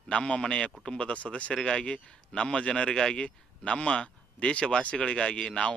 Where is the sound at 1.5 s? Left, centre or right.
Centre.